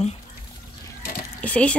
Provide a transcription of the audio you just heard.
Isa-isa.